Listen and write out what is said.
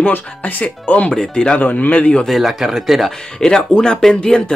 Vimos a ese hombre tirado en medio de la carretera. Era una pendiente.